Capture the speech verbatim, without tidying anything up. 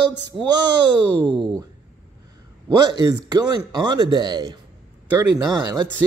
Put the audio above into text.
Whoa! What is going on today? thirty-nine. Let's see.